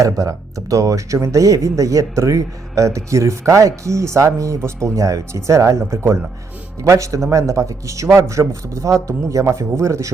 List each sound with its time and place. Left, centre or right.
0.0 s speech: right